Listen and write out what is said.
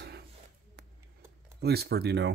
At least for, you know,